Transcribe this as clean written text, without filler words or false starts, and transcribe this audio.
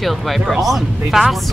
Wipers. They're on. They just Fast.